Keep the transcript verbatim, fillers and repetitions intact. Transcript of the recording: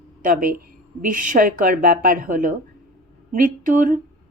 তবে বিস্ময়কর ব্যাপার হলো, মৃত্যুর।